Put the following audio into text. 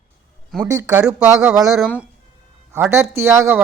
முடி கருப்பாக வளரும், அடர்த்தியாக.